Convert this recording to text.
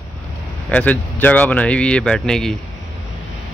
ऐसे जगह बनाई हुई है बैठने की।